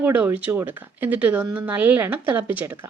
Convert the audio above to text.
കൂടെ ഒഴിച്ചു കൊടുക്കാം. എന്നിട്ട് ഇതൊന്ന് നല്ലോണം തിളപ്പിച്ചെടുക്കാം.